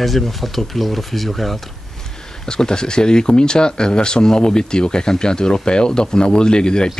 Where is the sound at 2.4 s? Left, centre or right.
Left.